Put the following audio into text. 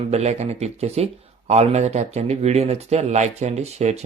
Bell ఐకాన్ని click చేసి all మీద ట్యాప్ చేయండి. వీడియో నచ్చితే లైక్ చేయండి, షేర్ చేయండి.